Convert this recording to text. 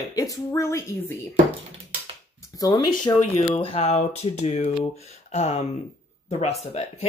It's really easy. So let me show you how to do the rest of it. Okay.